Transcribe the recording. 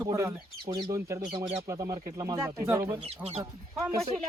पुढील 2-4 दिवसामध्ये आपला आता मार्केटला माल जातोय, बरोबर? हो, जातो. फॉर्म बसवले.